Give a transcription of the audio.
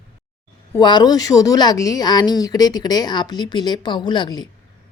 वारूळ शोधू लागली आणि इकडे तिकडे आपली पिले पाहू लागली.